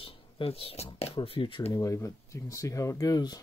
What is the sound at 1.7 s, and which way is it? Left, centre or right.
Speech, left.